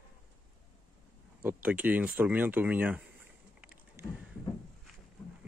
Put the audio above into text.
Вот такие инструменты у меня.